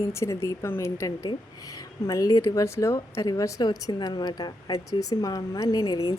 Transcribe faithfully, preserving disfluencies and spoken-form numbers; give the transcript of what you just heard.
వెలిగించిన దీపం ఏంటంటే మళ్ళీ రివర్స్లో రివర్స్లో వచ్చిందనమాట. అది చూసి మా అమ్మ నేను వెలిగించిన.